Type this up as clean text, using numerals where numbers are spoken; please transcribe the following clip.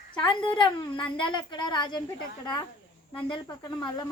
చాలా దూరం. నంద్యాల ఎక్కడ, రాజంపేట ఎక్కడ? నంద్యాల పక్కన మళ్ళీ.